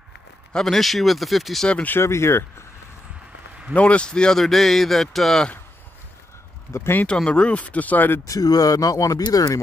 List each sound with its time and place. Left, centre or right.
0.5 s a man's voice: centre
1.7 s speech: left
2.0 s speech: left
3.7 s a man's voice: centre
6.7 s speech: left
7.2 s speech: centre
8.3 s speech: left